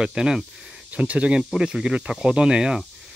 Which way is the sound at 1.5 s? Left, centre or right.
Centre.